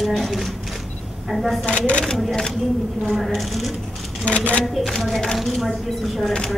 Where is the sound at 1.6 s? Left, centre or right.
Left.